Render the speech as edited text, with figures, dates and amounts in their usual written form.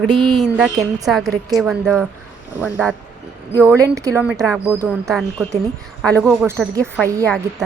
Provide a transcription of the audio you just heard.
ಮಾಗಡಿಯಿಂದ ಕೆಂಪಸಾಗರಕ್ಕೆ ಒಂದು 7-8 ಕಿಲೋಮೀಟ್ರ್ ಆಗ್ಬೋದು ಅಂತ ಅನ್ಕೋತೀನಿ. ಅಲ್ಲಿಗೆ ಹೋಗೋಷ್ಟೊತ್ತಿಗೆ 5 ಆಗಿತ್ತು.